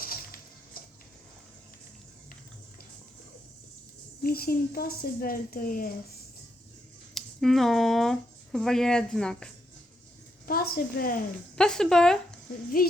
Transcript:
Mission Possible to jest. No, chyba jednak. Possible. Possible.